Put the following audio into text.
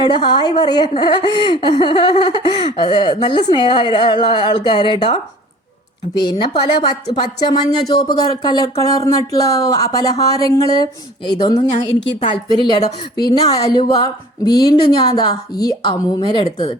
Hi പറയാണ്. നല്ല സ്നേഹമുള്ള ആൾക്കാരേട്ടോ. പിന്നെ പല പച്ച മഞ്ഞ ചുവപ്പ് കലർന്നിട്ടുള്ള പലഹാരങ്ങൾ, ഇതൊന്നും എനിക്ക് താല്പര്യമില്ല കേട്ടോ. പിന്നെ അലുവ വീണ്ടും ഞാൻ ദാ ഈ അമ്മൂമ്മേടെ അടുത്തത്.